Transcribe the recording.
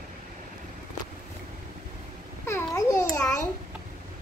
Cái gì vậy?